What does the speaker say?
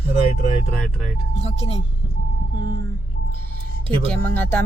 Right right right right हो की नाही? ठीक आहे, मग आता.